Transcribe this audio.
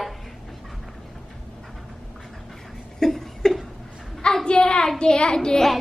I did.